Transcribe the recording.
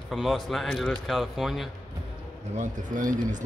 From Los Angeles, California. Levante Flanagan is